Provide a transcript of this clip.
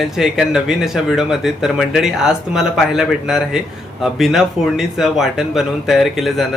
एका नवीन अशा व्हिडिओमध्ये. तर मंडळी, आज तुम्हाला पाहायला भेटणार आहे बिना फोडणीचं वाटण बनवून तयार केलं जाणार.